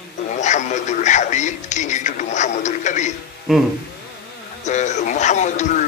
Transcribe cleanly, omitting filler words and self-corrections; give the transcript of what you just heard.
Mouhamadul Habib, kii ngi tudd Mouhamadul Kabir. Mouhamadul.